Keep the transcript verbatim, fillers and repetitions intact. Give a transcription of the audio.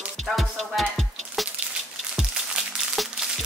That was so wet.